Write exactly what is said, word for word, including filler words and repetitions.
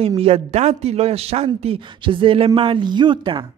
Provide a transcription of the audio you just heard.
ידעתי, לא ישנתי, שזה למעליותא.